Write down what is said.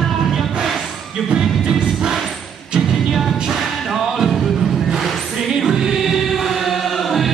On your face, you big disgrace, kicking your can all over the place, singing we will.